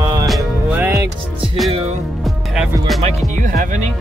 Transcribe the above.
My legs too. Everywhere. Mikey, do you have any?